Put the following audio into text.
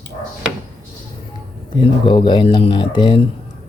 Then uga-ugain lang natin.